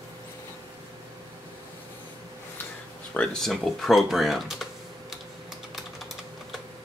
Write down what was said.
Let's write a simple program.